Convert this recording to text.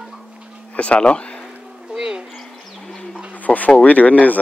Ese alo? Oui. Fofo, wiriwe neza?